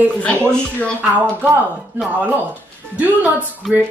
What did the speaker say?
Is the Holy, sure? Our God, no, our Lord. Do not create.